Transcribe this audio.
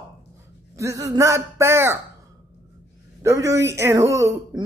This is not fair. WWE and Hulu.